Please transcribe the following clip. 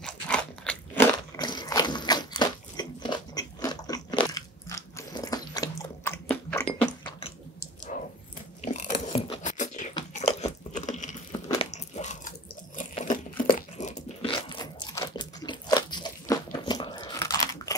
(no speech)